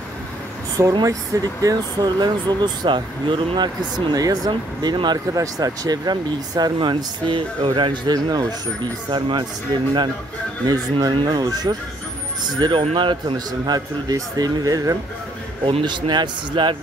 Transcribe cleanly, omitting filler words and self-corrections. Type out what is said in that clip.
Sormak istedikleriniz sorularınız olursa yorumlar kısmına yazın. Benim arkadaşlar çevrem bilgisayar mühendisliği öğrencilerinden oluşur. Bilgisayar mühendislerinden, mezunlarından oluşur. Sizleri onlarla tanıştırırım. Her türlü desteğimi veririm. Onun dışında eğer sizler